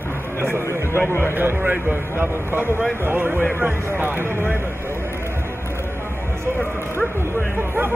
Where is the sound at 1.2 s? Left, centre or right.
Right.